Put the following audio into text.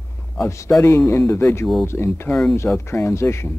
Of studying individuals in terms of transition.